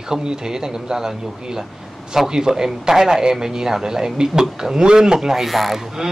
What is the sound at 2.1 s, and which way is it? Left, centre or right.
A man's voice, centre.